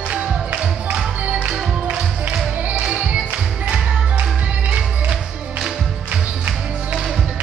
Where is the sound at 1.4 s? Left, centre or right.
Right.